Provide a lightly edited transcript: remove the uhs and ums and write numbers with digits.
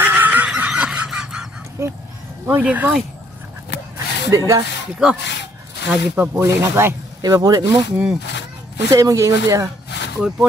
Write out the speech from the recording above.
Oy, di ko. Di ka. Di ko. Lagi pa puli na ko eh. Ipapuli mo. Unsa imong giingon siya? Uy,